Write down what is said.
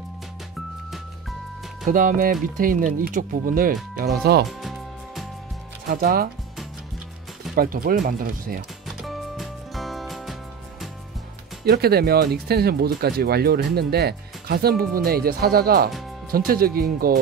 그 다음에 밑에 있는 이쪽 부분을 열어서 사자 뒷발톱을 만들어 주세요. 이렇게 되면 익스텐션 모드까지 완료를 했는데, 가슴 부분에 이제 사자가 전체적인 거